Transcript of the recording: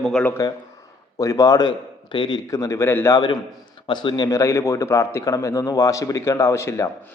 മുകളിലൊക്കെ ഒരുപാട് പേരിരിക്കുന്നുണ്ട്. ഇവരെല്ലാവരും മസ്ജിദ് നമിറയിൽ പോയിട്ട് പ്രാർത്ഥിക്കണം എന്നൊന്നും വാശി പിടിക്കേണ്ട ആവശ്യമില്ല.